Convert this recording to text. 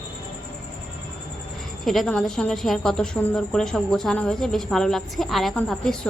সেটা তোমাদের সঙ্গে শেয়ার, কত সুন্দর করে সব গোছানো হয়েছে, বেশ ভালো লাগছে। আর এখন ভাবছি।